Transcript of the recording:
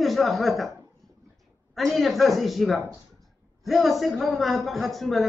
יש לו החלטה, אני נכנס לישיבה, זה עושה כבר מהפך עצום על.